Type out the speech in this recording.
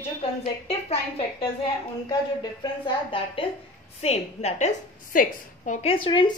जो consecutive prime factors हैं उनका जो डिफरेंस है that is same, that is 6। Okay students.